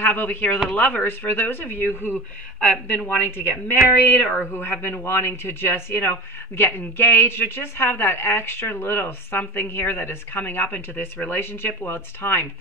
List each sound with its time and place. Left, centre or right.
0.0 s speech: left
3.1 s speech: left